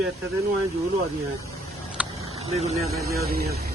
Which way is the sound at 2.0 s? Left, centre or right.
Centre.